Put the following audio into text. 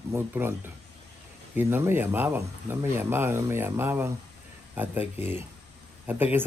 Muy pronto. Y no me llamaban, no me llamaban, no me llamaban, hasta que.